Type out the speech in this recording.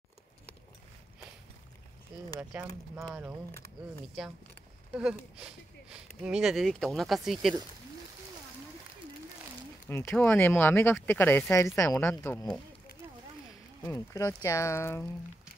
うーわちゃん、マーロン、うーみちゃん。みんな出てきた。お腹空いてる。うん、今日はね、もう雨が降ってから餌やりさんおらんと思う。うん、クロちゃん。